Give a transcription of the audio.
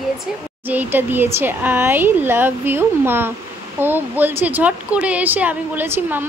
দিয়েছে, যেইটা দিয়েছে I love you মা। ও বলছে ঝট করে এসে, আমি বলেছি মাম্মা।